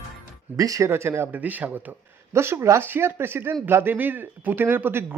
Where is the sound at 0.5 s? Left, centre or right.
Right.